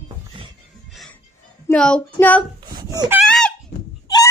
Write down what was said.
No, no.